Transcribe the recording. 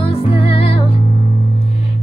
Down.